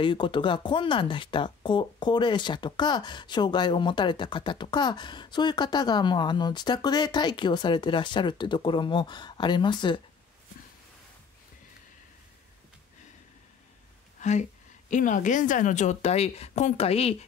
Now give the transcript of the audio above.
いうことが困難な人、高齢者とか障害を持たれた方とか、そういう方がもう自宅で待機をされてらっしゃるっていうところもあります。はい。今現在の状態、今回